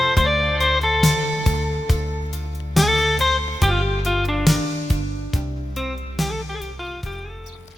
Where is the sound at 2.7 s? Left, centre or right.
Centre.